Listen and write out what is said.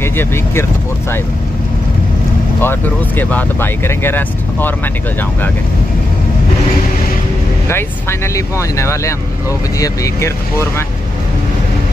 जी अभी कीरतपुर साहिब, और फिर उसके बाद भाई करेंगे रेस्ट और मैं निकल जाऊंगा आगे। गाइस फाइनली पहुंचने वाले हम लोग जी अभी कीरतपुर में।